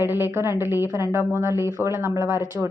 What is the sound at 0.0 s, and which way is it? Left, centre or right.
Speech, right.